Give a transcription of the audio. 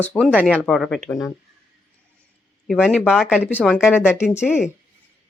Spoon ధనియాల powder పెట్టుకున్నాను. ఇవన్నీ బాగా కలిపి వంకాయలు దట్టించి.